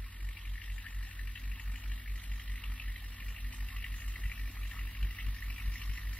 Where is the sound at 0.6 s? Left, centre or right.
Left.